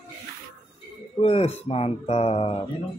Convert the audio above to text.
Wes, mantap.